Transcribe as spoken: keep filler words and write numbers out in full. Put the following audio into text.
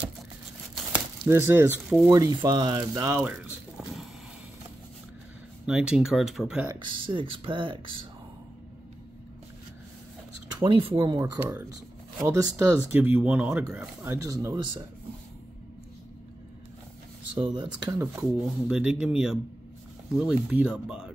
This is forty-five dollars. nineteen cards per pack, six packs. So twenty-four more cards. All this does give you one autograph. I just noticed that. So that's kind of cool. They did give me a really beat up box.